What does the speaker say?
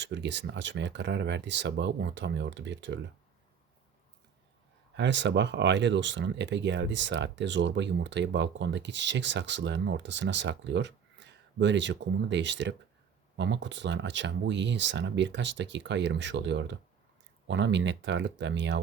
Süpürgesini açmaya karar verdiği sabahı unutamıyordu bir türlü. Her sabah aile dostunun eve geldiği saatte zorba yumurtayı balkondaki çiçek saksılarının ortasına saklıyor, böylece kumunu değiştirip mama kutularını açan bu iyi insana birkaç dakika ayırmış oluyordu. Ona minnettarlıkla.